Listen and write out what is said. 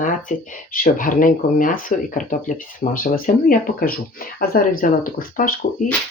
Щоб гарненько м'ясо і картопля підсмажилася. Ну, я покажу. А зараз взяла таку шпажку і